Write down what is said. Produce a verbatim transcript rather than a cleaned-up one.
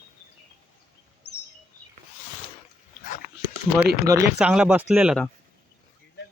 गरी गरी एक चांगला बसलेला रा.